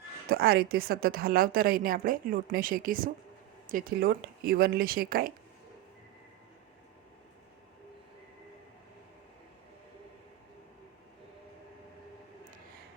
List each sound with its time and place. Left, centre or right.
0.3 s a woman's voice: right